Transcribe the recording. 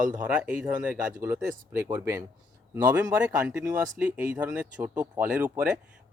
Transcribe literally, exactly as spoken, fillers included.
ধরা এই ধরনের গাছগুলোতে স্প্রে করবেন। নভেম্বরে কন্টিনিউয়াসলি এই ধরনের ছোট ফলের উপরে।